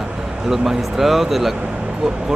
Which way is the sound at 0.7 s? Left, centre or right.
Centre.